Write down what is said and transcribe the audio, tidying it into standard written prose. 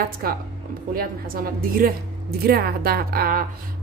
Baquuliyaad maxaa sama, digraha haddaa.